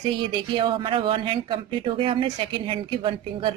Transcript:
ये देखिए अब हमारा one hand complete हो गया। हमने सेकंड हैंड की वन फिंगर।